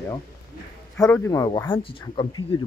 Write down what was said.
살오징어하고 한치 잠깐 비교 좀.